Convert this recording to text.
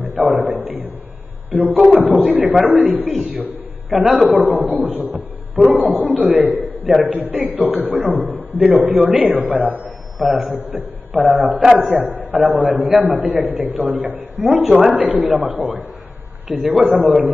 Estaba arrepentido. Pero ¿cómo es posible para un edificio ganado por concurso, por un conjunto de arquitectos que fueron de los pioneros para adaptarse a la modernidad en materia arquitectónica, mucho antes que Vilamajove, que llegó a esa modernidad?